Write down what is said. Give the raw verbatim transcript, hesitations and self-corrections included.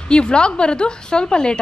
ಈ ವ್ಲಾಗ್ ಬರೋದು ಸ್ವಲ್ಪ ಲೇಟ್.